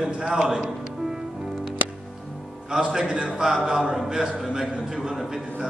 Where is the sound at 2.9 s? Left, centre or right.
Centre.